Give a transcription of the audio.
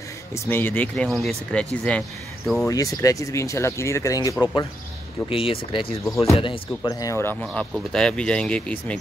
इसमें ये देख रहे होंगे स्क्रैचेस हैं, तो ये स्क्रैचेस भी इंशाल्लाह क्लियर करेंगे प्रॉपर, क्योंकि ये स्क्रैचेस बहुत ज़्यादा हैं इसके ऊपर हैं। और हम आपको बताया भी जाएंगे कि इसमें।